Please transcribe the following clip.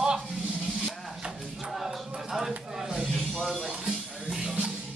I would say, like, as far as like the entire.